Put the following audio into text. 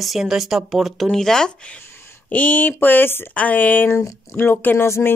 Haciendo esta oportunidad. Y pues en lo que nos